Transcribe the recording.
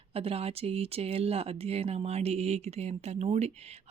ಅದರ ಆಚೆ ಈಚೆ ಎಲ್ಲ ಅಧ್ಯಯನ ಮಾಡಿ ಹೇಗಿದೆ ಅಂತ ನೋಡಿ.